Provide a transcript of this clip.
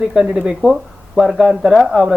ಕಂಡುಹಿಡಬೇಕು. ವರ್ಗಾಂತರ ಆವೃತ್ತಿ.